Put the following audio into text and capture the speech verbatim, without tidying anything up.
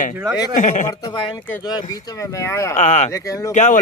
एक दो मर्तबा इनके जो है बीच में मैं आया, हाँ, लेकिन लोग क्या बोला?